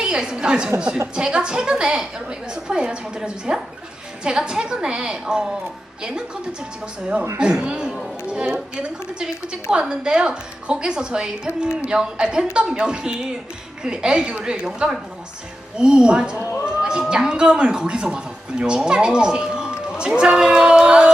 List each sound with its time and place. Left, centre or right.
0.0 s a woman's voice: centre
15.8 s a woman's voice: centre